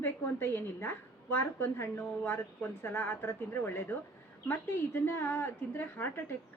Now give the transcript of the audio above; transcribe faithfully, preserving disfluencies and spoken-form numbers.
ಬೇಕು ಅಂತ ಏನಿಲ್ಲ, ವಾರಕ್ಕೊಂದು ಹಣ್ಣು, ವಾರಕ್ಕೊಂದು ಸಲ ಆ ಥರ ತಿಂದರೆ ಒಳ್ಳೆಯದು. ಮತ್ತು ಇದನ್ನು ತಿಂದರೆ ಹಾರ್ಟ್ ಅಟ್ಯಾಕ್.